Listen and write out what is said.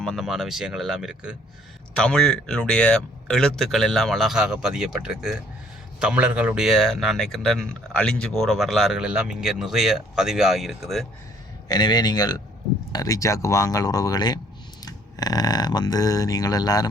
சம்பந்தமான விஷயங்கள் எல்லாம் இருக்குது. தமிழுடைய எழுத்துக்கள் எல்லாம் அழகாக பதியப்பட்டிருக்கு. தமிழர்களுடைய நான் நினைக்கின்றேன் அழிஞ்சு போகிற வரலாறுகள் எல்லாம் இங்கே நிறைய பதிவு ஆகியிருக்குது. எனவே நீங்கள் ரீச்சாக்கு வாங்கள் உறவுகளே. வந்து நீங்கள் எல்லாரும்.